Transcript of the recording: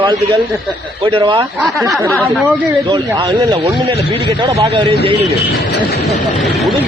வாழ்த்துக்கள். போயிட்டு வரவா? இல்ல இல்ல, ஒண்ணுமே இல்ல. பீடி கட்டோட பாக்க வரேன் ஜெயிலுக்கு.